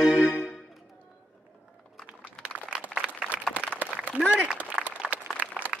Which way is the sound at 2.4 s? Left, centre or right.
Centre.